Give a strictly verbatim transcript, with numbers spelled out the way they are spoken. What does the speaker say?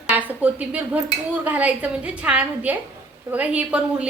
असं कोथिंबीर भरपूर घालायचं म्हणजे छान होते. हे बघा, ही पण उरली.